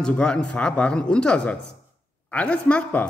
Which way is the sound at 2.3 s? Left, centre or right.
Centre.